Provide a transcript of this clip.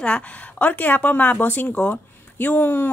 Or kaya po mga bossing ko, yung